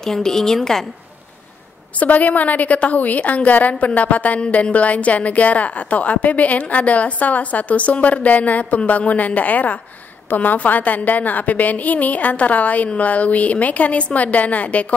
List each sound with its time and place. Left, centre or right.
0.0 s a woman's voice: centre
2.0 s a woman's voice: left